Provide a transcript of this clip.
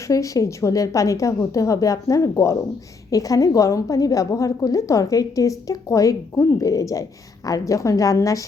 সেই ঝোলের পানিটা হতে হবে আপনার গরম। এখানে গরম পানি ব্যবহার করলে তরকারির টেস্টটা কয়েক গুণ বেড়ে যায়। আর যখন রান্না